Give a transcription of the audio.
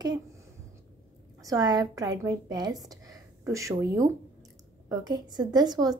Okay, so I have tried my best to show you. Okay, so this was